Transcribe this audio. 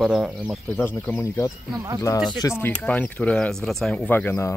Para ma tutaj ważny komunikat dla wszystkich pań, które zwracają uwagę na